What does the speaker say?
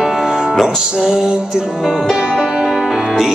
Non sentirò.